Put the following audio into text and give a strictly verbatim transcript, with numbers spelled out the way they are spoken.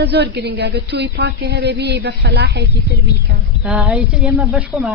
زۆر گرنگە گە توی پاکێ هەبێ بیەی بە فەلاحێکی تر بیکە. ئیتر ئێمە بەش خۆمان.